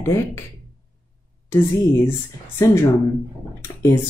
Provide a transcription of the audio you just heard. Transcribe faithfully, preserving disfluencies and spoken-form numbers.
Genetic disease syndrome is